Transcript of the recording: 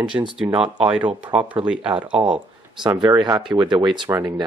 Engines do not idle properly at all. So I'm very happy with the way it's running now.